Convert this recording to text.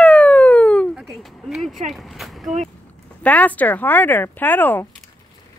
Okay, I'm gonna try going faster, harder, pedal.